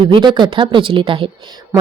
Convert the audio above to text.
विविध कथा प्रचलित आहेत.